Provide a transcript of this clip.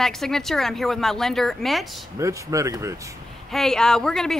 Signature, and I'm here with my lender, Mitch. Mitch Medigovic. Hey, we're going to be